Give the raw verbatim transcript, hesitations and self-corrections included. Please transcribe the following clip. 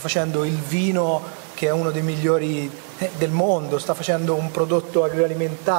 Facendo il vino che è uno dei migliori del mondo, sta facendo un prodotto agroalimentare.